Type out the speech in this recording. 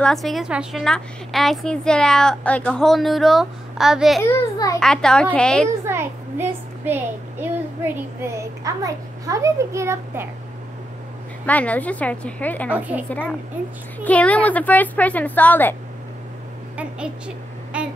Las Vegas restaurant, and I sneezed it out like a whole noodle of it. It was like at the arcade. It was like this big. It was pretty big. I'm like, how did it get up there? My nose just started to hurt, and I sneezed it out. Kaylin was the first person to solve it. An